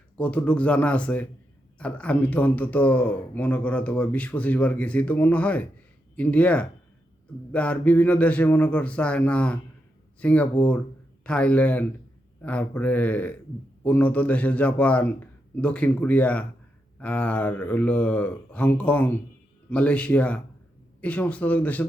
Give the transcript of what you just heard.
কতটুকু জানা আছে। আর আমি তো অন্তত মনে করো তো 20-25 বার গেছি তো মনে হয় ইন্ডিয়া। আর বিভিন্ন দেশে মনে কর চায়না, সিঙ্গাপুর, থাইল্যান্ড, তারপরে উন্নত দেশে জাপান, দক্ষিণ কোরিয়া, আর হলো হংকং, মালয়েশিয়া, এই সমস্ত দেশে।